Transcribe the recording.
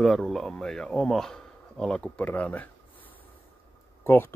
Ylärulla on meidän oma alkuperäinen.